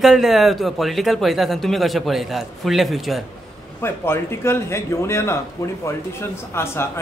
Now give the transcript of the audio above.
Political पळयता आसतना तुमी कशें पळयतात फुडलें फ्युचर? पळय, पॉलिटिकल हें घेवन येना, कोणी पॉलिटिशन्स आसा.